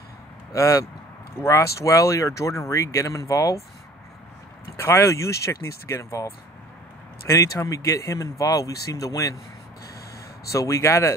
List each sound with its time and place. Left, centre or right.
0.5 s speech: left
4.7 s speech: left
10.5 s speech: left